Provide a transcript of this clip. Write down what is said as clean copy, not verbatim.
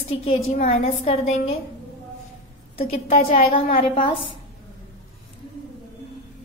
kg minus कर देंगे तो कितना जाएगा हमारे पास?